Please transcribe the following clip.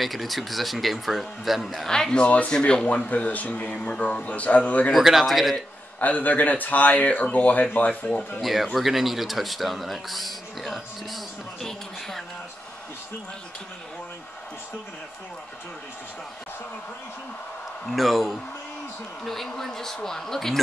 Make it a two-possession game for them now. No, it's gonna be a one-possession game regardless. Either they're gonna have to get it. Either they're gonna tie it or go ahead by 4 points. Yeah, we're gonna need a touchdown the next. Yeah, just. Ain't gonna happen. You still have the 2-minute warning. You're still gonna have 4 opportunities to stop the celebration. No. Amazing. New England just won. Look at.